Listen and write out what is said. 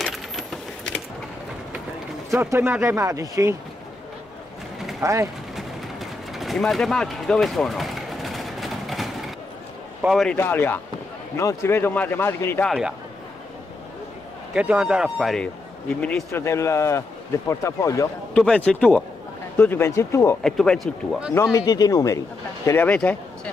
Sotto i matematici? Eh? I matematici dove sono? Povera Italia, non si vede un matematico in Italia. Che devo andare a fare io? Il ministro del portafoglio? Tu pensi il tuo, tu ti pensi il tuo e tu pensi il tuo. Non mi dite i numeri. Ce li avete? Sì.